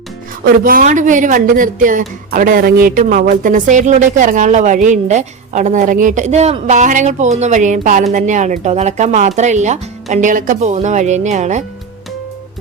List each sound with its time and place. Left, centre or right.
0.4 s speech: right